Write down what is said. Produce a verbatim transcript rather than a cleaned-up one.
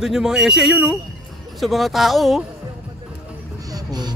Doon yung mga S, ayun oh. Sa mga tao oh. Oh.